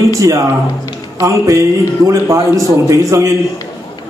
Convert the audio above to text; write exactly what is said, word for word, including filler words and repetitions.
Chia ang pe nu le pa in song te zangin.